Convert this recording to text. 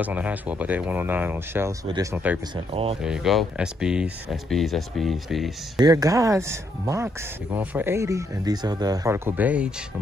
On the Hashwall, but they're 109 on shelf, so additional 30% off. There you go. SBs, SBs, SBs, SBs. Here, guys, Mox. They're going for 80. And these are the particle beige.